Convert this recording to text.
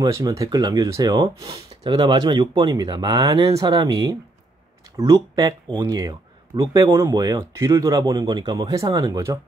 궁금하시면 댓글 남겨주세요. 자, 그 다음 마지막 6번입니다. 많은 사람이 look back on이에요. look back on은 뭐예요? 뒤를 돌아보는 거니까 뭐 회상하는 거죠.